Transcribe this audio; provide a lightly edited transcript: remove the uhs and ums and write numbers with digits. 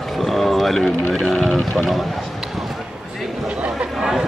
Så, eller under stanga, da.